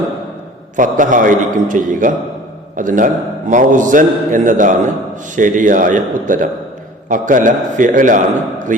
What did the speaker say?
ഫത്തഹായിരിക്കും ചെയ്യുക. അതിനാൽ മൗസൻ എന്നതാണ് ശരിയായ ഉത്തരം. അക്കല ഫിഅലാണ്.